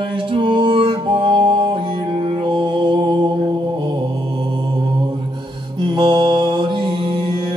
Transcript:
Maria.